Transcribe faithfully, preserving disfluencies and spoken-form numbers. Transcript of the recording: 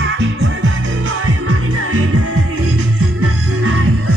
Tôi vẫn ngồi mãi nơi đây, mắt ai.